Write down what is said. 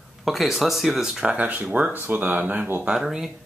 Okay, so let's see if this track actually works with a 9-volt battery.